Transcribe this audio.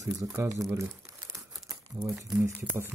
Заказывали. Давайте вместе посмотрим.